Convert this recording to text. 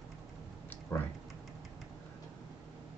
Right.